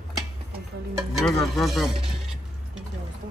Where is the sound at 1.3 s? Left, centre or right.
Centre.